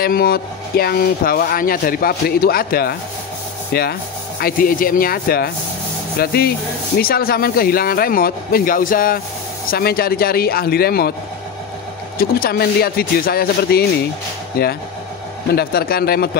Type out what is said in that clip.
Remote yang bawaannya dari pabrik itu ada ya, ID ECM-nya ada. Berarti misal sampean kehilangan remote, wis nggak usah sampean cari-cari ahli remote. Cukup sampean lihat video saya seperti ini ya, mendaftarkan remote.